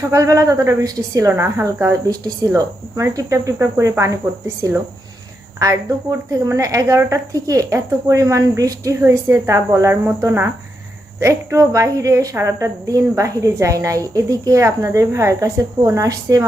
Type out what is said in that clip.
সকালবেলা ততটা বৃষ্টি ছিল না, হালকা বৃষ্টি ছিল, মানে টিপটাপ টিপটাপ করে পানি পড়তেছিল। আর দুপুর থেকে মানে 11টার থেকে এত পরিমাণ বৃষ্টি হয়েছে তা বলার মতো না। তো একটুও বাহিরে সারাটা দিন বাহিরে যায় নাই। এদিকে আপনাদের ভাইয়ের কাছে ফোন আসছে।